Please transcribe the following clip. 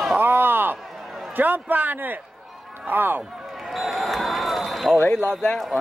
Oh, jump on it. Oh. Oh, they love that one.